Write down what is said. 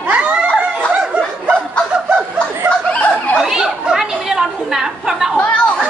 เฮ้ยท่านี้ไม่ได้ร้อนพุงนะเพิ่มหน้าอก